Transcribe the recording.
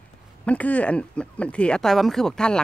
มันคืออัน มันที่อาต้อยว่ามันคือบักทันหลั